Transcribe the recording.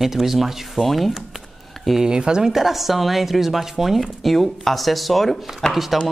Entre o smartphone e fazer uma interação, né, entre o smartphone e o acessório. Aqui está o